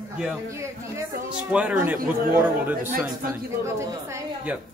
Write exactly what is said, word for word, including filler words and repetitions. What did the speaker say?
Yeah. You, do you ever do that? Splattering it with water will do the It makes same thing. It will do the same? Yep.